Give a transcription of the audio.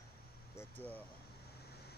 But